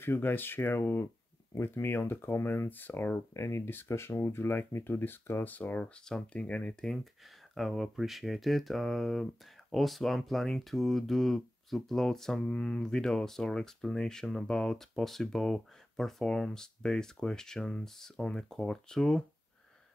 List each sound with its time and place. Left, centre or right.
0.0 s speech: left
1.5 s speech: left
3.3 s speech: left
3.6 s speech: left
5.5 s speech: left
5.9 s speech: centre
7.5 s speech: centre
12.4 s speech: centre